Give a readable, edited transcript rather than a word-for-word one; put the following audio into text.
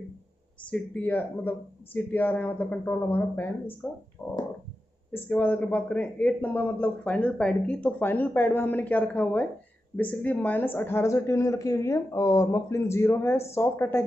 CTR मतलब CTR है, मतलब कंट्रोल हमारा पैन इसका। और इसके बाद अगर बात करें 8 नंबर मतलब फाइनल पैड की, तो फाइनल पैड में हमने क्या रखा हुआ है, बेसिकली -1800 ट्यूनिंग रखी हुई है और मफलिंग 0 है, सॉफ्ट अटैक।